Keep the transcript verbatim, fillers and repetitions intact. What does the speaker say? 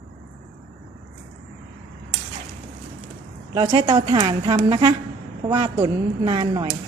เราใช้เตาถ่านทำนะคะ เพราะว่าตุ๋นนานหน่อย